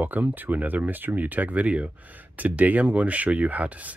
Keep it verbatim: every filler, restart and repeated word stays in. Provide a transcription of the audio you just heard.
Welcome to another Mister Mutek video. Today I'm going to show you how to